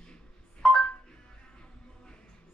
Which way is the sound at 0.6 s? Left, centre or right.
Centre.